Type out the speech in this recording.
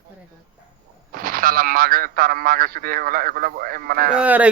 সালা মাগে, তার মাগে শুধু এগুলা, এগুলা, মানে। আরে।